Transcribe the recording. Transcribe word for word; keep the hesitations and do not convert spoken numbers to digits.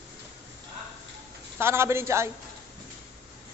Saan ka nakabili ng tsaay?